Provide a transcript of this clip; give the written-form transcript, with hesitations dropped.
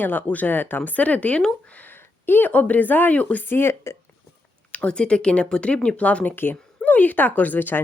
Уже там середину і обрізаю усі оці такі непотрібні плавники. Ну, їх також, звичайно.